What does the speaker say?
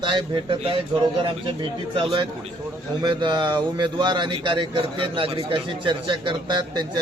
आहे, भेटत आहे, घरोघर आमच्या भेटी चालू आहेत. उमेदवार आणि कार्यकर्ते नागरिकाशी चर्चा करतात, त्यांच्या.